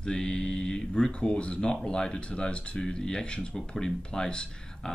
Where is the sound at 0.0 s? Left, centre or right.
Centre.